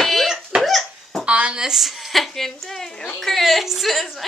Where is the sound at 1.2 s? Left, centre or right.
Right.